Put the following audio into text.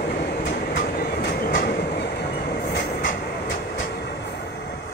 (no speech)